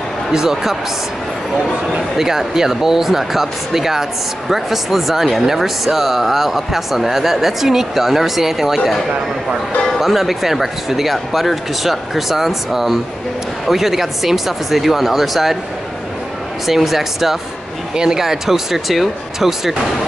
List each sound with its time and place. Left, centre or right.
0.3 s speech: centre
2.0 s speech: centre
16.6 s speech: centre
17.9 s speech: centre